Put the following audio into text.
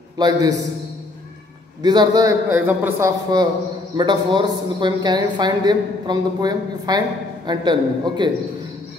Like this. These are the examples of metaphors in the poem. Can you find them from the poem? You find and tell me. Okay.